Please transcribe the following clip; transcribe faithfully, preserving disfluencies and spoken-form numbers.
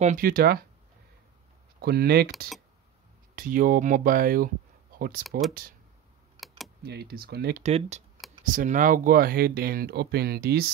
Computer, connect to your mobile hotspot. Yeah, it is connected. So now go ahead and open this.